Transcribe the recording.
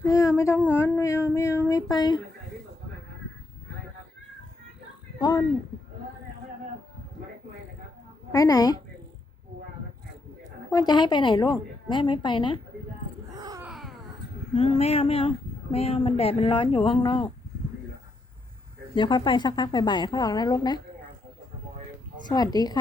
ไม่เอาไม่ต้องงอนไม่เอาไม่เอาไม่ไป อ้อน ไปไหน ว่าจะให้ไปไหนลูกแม่ไม่ไปนะ ไม่เอาไม่เอาไม่เอามันแดดมันร้อนอยู่ข้างนอก เดี๋ยวค่อยไปสักพักบ่ายๆเขาออกนะลูกนะ สวัสดีค่ะ